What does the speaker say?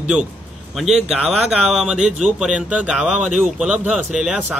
उद्योग म्हणजे गावागावामध्ये जोपर्यंत गावामध्ये उपलब्ध असलेल्या.